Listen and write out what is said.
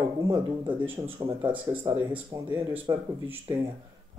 Alguma dúvida, deixa nos comentários que eu estarei respondendo. Eu espero que o vídeo tenha